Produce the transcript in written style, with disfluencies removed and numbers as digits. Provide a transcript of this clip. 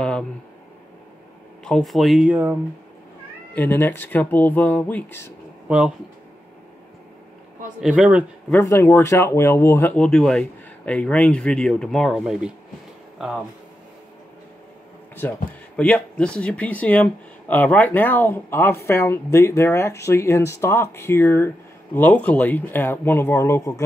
Hopefully in the next couple of weeks. Well, if everything works out well, we'll do a range video tomorrow maybe. But yep, this is your PCM. Right now, I've found they're actually in stock here locally at one of our local